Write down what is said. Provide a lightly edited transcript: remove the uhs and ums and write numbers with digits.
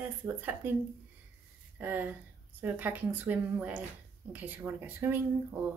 See what's happening. So we're packing swimwear in case you want to go swimming or